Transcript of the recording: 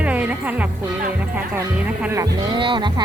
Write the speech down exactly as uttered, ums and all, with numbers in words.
เลยนะคะ หลับปุ๋ยเลยนะคะ ตอนนี้นะคะหลับแล้วนะคะ